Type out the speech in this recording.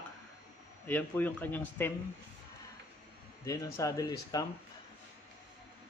Ayan po yung kanyang stem. Then ang saddle is camp.